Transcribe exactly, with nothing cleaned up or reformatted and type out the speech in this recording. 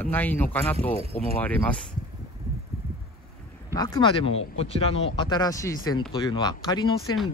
ないのかなと思われます。あくまでもこちらの新しい線というのは仮の線路。